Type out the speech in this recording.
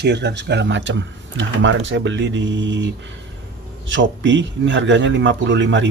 Dan segala macam. Nah, kemarin saya beli di Shopee, ini harganya 55.000.